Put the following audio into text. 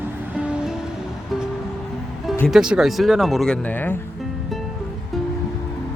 빈 택시가 있으려나 모르겠네.